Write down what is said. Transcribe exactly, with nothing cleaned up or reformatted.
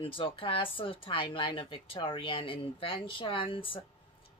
Windsor Castle, Timeline of Victorian Inventions.